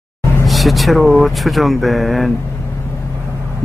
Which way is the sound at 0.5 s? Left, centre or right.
Centre.